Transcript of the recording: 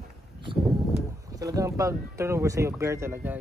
So, talagang pag turnover sa'yo, bare talaga.